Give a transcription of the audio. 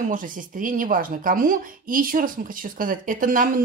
можно сестре, неважно кому. И еще раз вам хочу сказать, это намного